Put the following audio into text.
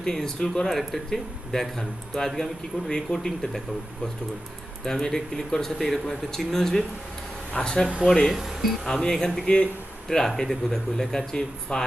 Install করা, আরেকটা হচ্ছে দেখানো। তো আজকে আমি কী করব, রেকর্ডিংটা দেখাবো একটু কষ্ট করে। তো আমি এটা ক্লিক করার সাথে এরকম একটা চিহ্ন আসবে। আসার পরে আমি এখান থেকে ট্র্যাক, এই দেখো দেখো লেখা আছে।